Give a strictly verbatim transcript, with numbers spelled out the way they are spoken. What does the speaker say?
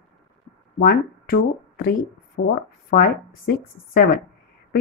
One two three four five six seven.